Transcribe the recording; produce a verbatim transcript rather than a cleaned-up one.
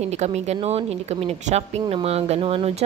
Hindi kami ganon, hindi kami nag-shopping ng mga ganon ano dyan.